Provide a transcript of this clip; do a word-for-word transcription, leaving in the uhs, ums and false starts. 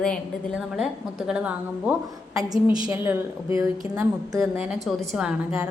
ഉണ്ട്. ഇതിൽ നമ്മൾ മുത്തുകൾ വാങ്ങുമ്പോൾ പഞ്ചിങ് മെഷീനിൽ ഉപയോഗിക്കുന്ന മുത്ത് എന്ന് തന്നെ ചോദിച്ച് വാങ്ങണം. കാരണം.